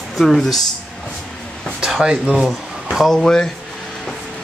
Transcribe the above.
Through this tight little hallway.